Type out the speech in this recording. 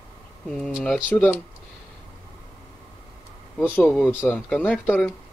Отсюда высовываются коннекторы.